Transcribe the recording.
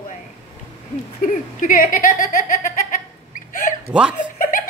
What?